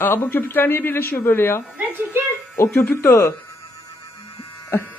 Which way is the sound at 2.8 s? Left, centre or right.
Left.